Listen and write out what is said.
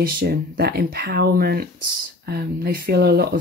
That empowerment, they feel a lot of